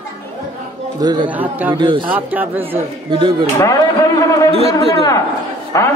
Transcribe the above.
ধরে রাখবি, ভিডিও হাত কাঁপেছে, ভিডিও করবি, দুই হাত দিয়ে।